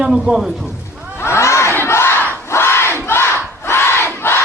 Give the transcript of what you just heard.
Януковичу!